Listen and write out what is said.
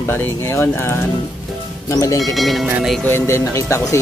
Bali ngayon, namalengke kami ng nanay ko and then nakita ko si